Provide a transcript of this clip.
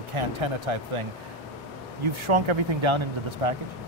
Cantenna type thing. You've shrunk everything down into this package?